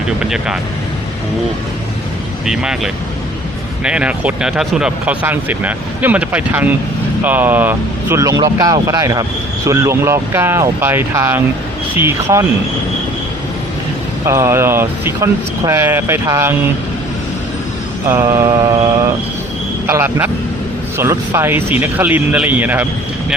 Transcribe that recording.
ดูบรรยากาศโอ้ ดีมากเลย ในอนาคตนะ ถ้าสมมติแบบเขาสร้างเสร็จนะเนี่ยมันจะไปทาง สวนหลวงร9ก็ได้นะครับสวนหลวงร9ไปทางซีคอน ซีคอนสแควร์ไปทาง ตลาดนัด สวนรถไฟศรีนครินทร์อะไรอย่างเงี้ยนะครับเนี่ย